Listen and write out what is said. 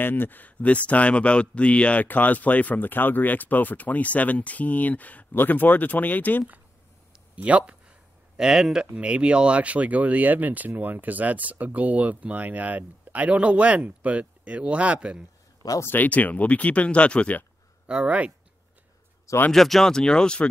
This time about the cosplay from the Calgary Expo for 2017. Looking forward to 2018? Yep. And maybe I'll actually go to the Edmonton one, because that's a goal of mine. I don't know when, but it will happen. Well, stay tuned. We'll be keeping in touch with you. All right. So I'm Jeff Johnson, your host for